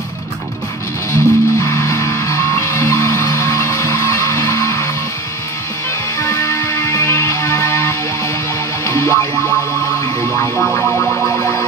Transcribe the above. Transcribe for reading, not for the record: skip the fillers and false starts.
(no speech)